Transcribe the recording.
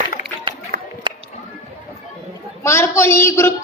Marconi group.